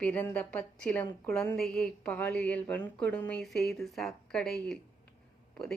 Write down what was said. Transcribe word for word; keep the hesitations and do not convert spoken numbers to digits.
பிறந்த பச்சிளம் குழந்தையை பாலியல் வன்கொடுமை செய்து சாக்கடையில் புதை.